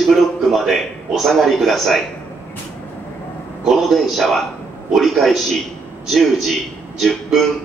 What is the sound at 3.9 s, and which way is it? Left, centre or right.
A woman's voice, centre.